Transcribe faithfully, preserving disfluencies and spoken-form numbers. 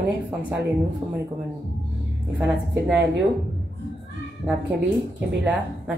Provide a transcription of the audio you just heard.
Fò m salye nou, fò m mande kòman nou. E fanatik Fednaelle yo, n ap kenbe, kenbe la.